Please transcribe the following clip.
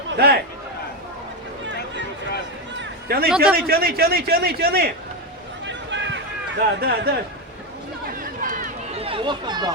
Дай. Тяни, тяни, Ну, давай. Тяни, тяни, тяни, тяни. Да. Просто да.